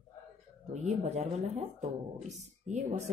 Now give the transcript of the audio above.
तो ये बाज़ार वाला है, तो ये वॉशेबल।